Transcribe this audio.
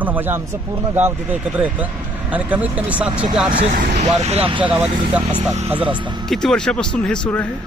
म्हणजे आमचं पूर्ण गाव तिथे एकत्र येतं आणि कमीत कमी 700 ते 800 वारकरी आमच्या गावातील तिथे असतात, हजर असतात. किती वर्षापासून हे सुरू आहे?